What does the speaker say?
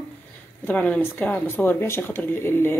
طبعا أنا ماسكاها بصور بيها عشان خاطر.